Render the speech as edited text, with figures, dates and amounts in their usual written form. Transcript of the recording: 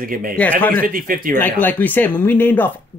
get made. Yeah, I think it's 50-50 right now. Like we said, when we named off